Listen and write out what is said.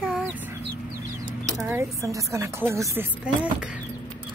Guys. All right, so I'm just gonna close this back.